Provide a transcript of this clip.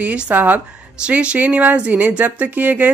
साहब श्री श्रीनिवास जी ने जब्त किए गए।